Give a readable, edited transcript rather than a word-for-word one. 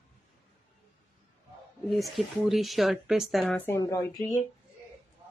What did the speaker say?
ये इसकी पूरी शर्ट पे इस तरह से एम्ब्रॉयडरी है।